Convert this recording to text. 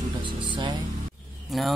Sudah selesai. Nah,